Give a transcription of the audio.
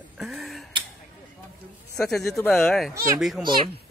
Search trên YouTuber ấy, Cường Bi 04.